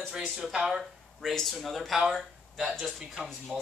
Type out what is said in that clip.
That's raised to a power, raised to another power, that just becomes